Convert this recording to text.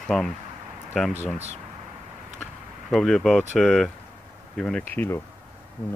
Plum damsons, probably about even a kilo. Who